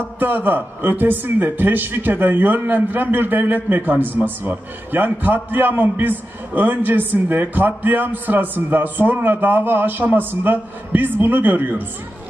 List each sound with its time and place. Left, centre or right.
0.2 s speech: right